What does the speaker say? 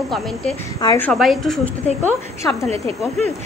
কমেন্টে। আর সবাই একটু সুস্থ থেকো, সাবধানে থেকো।